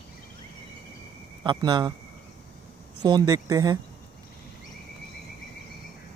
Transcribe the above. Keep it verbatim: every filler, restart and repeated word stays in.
अपना फ़ोन देखते हैं।